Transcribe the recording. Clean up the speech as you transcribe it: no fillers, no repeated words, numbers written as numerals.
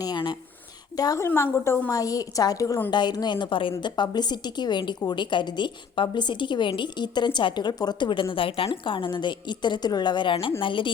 തന്നെയാണ്. രാഹുൽ മാങ്കൂട്ടവുമായി ചാറ്റുകൾ ഉണ്ടായിരുന്നു എന്ന് പറയുന്നത് പബ്ലിസിറ്റിക്ക് വേണ്ടി കൂടി കരുതി പബ്ലിസിറ്റിക്ക് വേണ്ടി ഇത്തരം ചാറ്റുകൾ പുറത്തുവിടുന്നതായിട്ടാണ് കാണുന്നത്. ഇത്തരത്തിലുള്ളവരാണ് നല്ല.